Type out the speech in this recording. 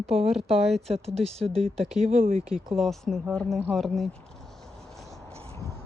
Повертається туди-сюди. Такий великий, класний, гарний, гарний.